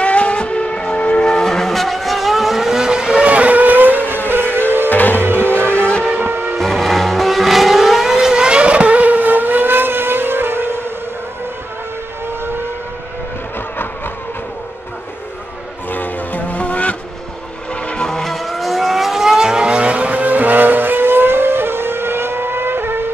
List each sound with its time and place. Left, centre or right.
0.0 s vehicle: left; by 3.3 s centre
3.3 s vehicle: right
4.6 s music: right
4.8 s music: left
5.2 s music: right
6.2 s train: right
6.6 s vehicle: centre; by 10.8 s right
15.9 s vehicle: left
18.0 s vehicle: centre; by 23.0 s right